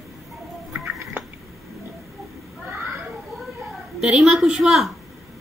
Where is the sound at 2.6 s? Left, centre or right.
Right.